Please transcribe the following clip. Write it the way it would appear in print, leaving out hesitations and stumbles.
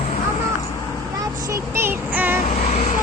Ama gerçek değil.